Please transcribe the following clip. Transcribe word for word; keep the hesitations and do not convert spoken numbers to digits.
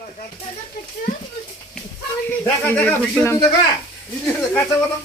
দেখা দেখা, ভিডিওতে দেখা, ভিডিওতে কাঁচা বাদাম।